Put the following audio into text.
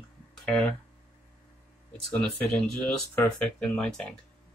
pair. It's going to fit in just perfect in my tank.